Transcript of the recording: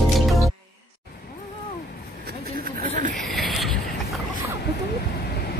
Wow. Ay, sini kuburan.